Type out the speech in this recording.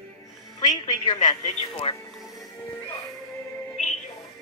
Please leave your message for.